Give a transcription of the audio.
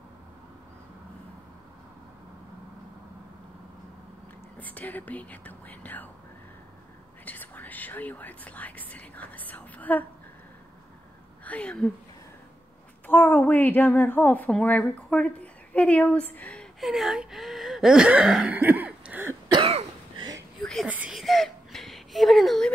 Instead of being at the window, I just want to show you what it's like sitting on the sofa. I am far away down that hall from where I recorded the other videos, and you can see that even in the living